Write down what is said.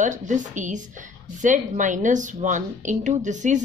This is z minus 1 into this is